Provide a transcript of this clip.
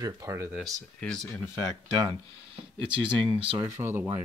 Part of this is in fact done. It's using, sorry for all the wires.